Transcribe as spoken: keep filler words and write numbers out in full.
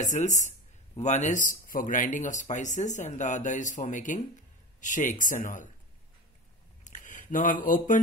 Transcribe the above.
Vessels. One is for grinding of spices and the other is for making shakes and all. Now I've opened.